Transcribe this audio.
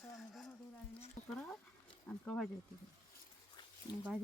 धुणं धुवून आणि करा आणि कव्हा जेवते. भाजी.